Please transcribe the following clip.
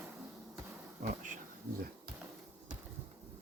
Maşallah güzel.